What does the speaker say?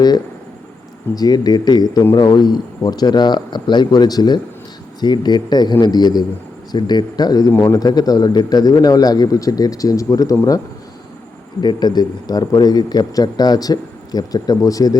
যে ডেটে তোমরা ওই পর্চাটা অ্যাপ্লাই করেছিলে, সেই ডেটটা এখানে দিয়ে দেবে। সেই ডেটটা যদি মনে থাকে তাহলে ডেটটা দেবে, নাহলে আগে পিছিয়ে ডেট চেঞ্জ করে তোমরা ডেটটা দেবে। তারপরে এই ক্যাপচারটা আছে, ক্যাপচারটা বসিয়ে দেবে।